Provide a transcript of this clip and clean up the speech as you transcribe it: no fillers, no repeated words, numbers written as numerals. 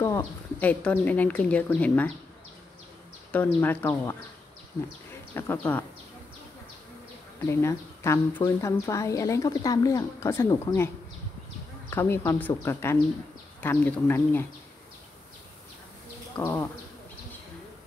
ก็ไอ้ต้นไอ้นั้นขึ้นเยอะคุณเห็นไหม ต้นมะละกออ่ะนะแล้วก็ อะไรนะทำฟืนทำไฟอะไรก็ไปตามเรื่องเขาสนุกเขาไง เขามีความสุขกับการทำอยู่ตรงนั้นไง ก็